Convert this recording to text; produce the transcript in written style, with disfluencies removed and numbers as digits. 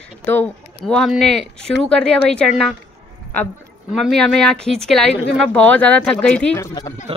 तो वो हमने शुरू कर दिया भाई चढ़ना। अब मम्मी हमें यहाँ खींच के लाई क्योंकि मैं बहुत ज़्यादा थक गई थी।